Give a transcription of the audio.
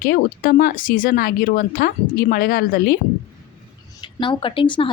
ಉತ್ತಮ ಸೀಸನ್ ಆಗಿರುವಂಥ ಈ ಮಳೆಗಾಲದಲ್ಲಿ ನಾವು ಕಟ್ಟಿಂಗ್ಸ್ನ.